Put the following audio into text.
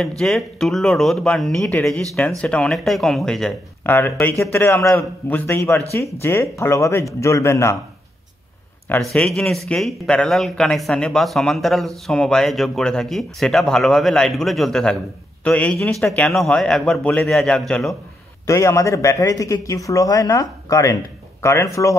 যে তুল্য রোধ বা নিট রেজিস্ট্যান্স সেটা অনেকটাই কম হয়ে যায়। আর এই ক্ষেত্রে আমরা বুঝতেই পারছি যে ভালোভাবে জ্বলবে না। আর সেই জিনিসকেই প্যারালাল কানেকশানে বা সমান্তরাল সমবায়ে যোগ করে থাকি, সেটা ভালোভাবে লাইটগুলো জ্বলতে থাকবে। তো এই জিনিসটা কেন হয় একবার বলে দেওয়া যাক, চলো। তো এই আমাদের ব্যাটারি থেকে কি ফ্লো হয় না current, current flow.